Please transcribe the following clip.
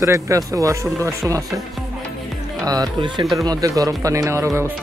একটা আছে ওয়াশরুম টোয়াশরুম আছে। আর টুরিস্ট সেন্টারের মধ্যে গরম পানি নেওয়ারও ব্যবস্থা।